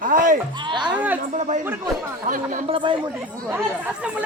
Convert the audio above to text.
ஏய், நம்மள பயம், அவனுக்கு நம்மள பயம்.